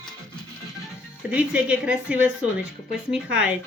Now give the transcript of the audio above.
Подивіться, яке красиве сонечко, посміхається.